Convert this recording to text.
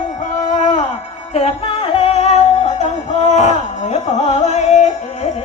พ่อ เกิดมาแล้วต้องพ่อไว้ขอไว้